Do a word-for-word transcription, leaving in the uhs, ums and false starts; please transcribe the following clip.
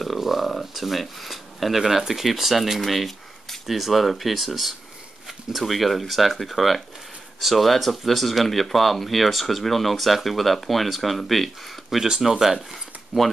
uh, to me. And they're gonna have to keep sending me these leather pieces until we get it exactly correct. So that's a, this is gonna be a problem here because we don't know exactly where that point is gonna be. We just know that one